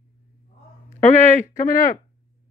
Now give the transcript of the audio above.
Okay, coming up.